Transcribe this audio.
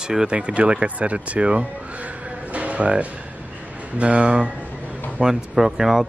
Two, they can do like a set of two, but no, one's broken. I'll